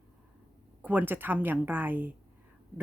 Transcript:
ควรจะทำอย่างไร